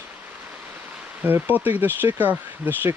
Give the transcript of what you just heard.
Po tych deszczykach.